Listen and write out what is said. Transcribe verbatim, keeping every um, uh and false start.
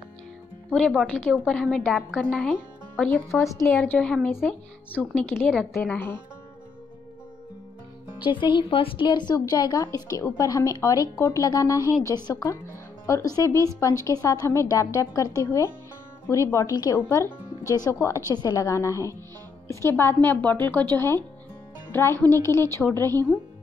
पूरे बॉटल के ऊपर हमें डैब करना है और ये फर्स्ट लेयर जो है हमें इसे सूखने के लिए रख देना है। जैसे ही फर्स्ट लेयर सूख जाएगा, इसके ऊपर हमें और एक कोट लगाना है जेसो का और उसे भी स्पंज के साथ हमें डैब डैब करते हुए पूरी बॉटल के ऊपर जेसो को अच्छे से लगाना है। इसके बाद मैं अब बॉटल को जो है ड्राई होने के लिए छोड़ रही हूँ।